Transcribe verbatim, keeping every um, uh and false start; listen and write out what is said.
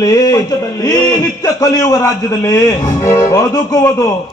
ಈ ನಿತ್ಯ ಕಲಿಯುಗ ರಾಜ್ಯದಲ್ಲಿ ಬದುಕುವುದು.